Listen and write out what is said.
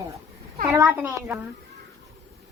తర్వాత నేను.